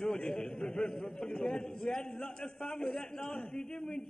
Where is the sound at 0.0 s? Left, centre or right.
Centre.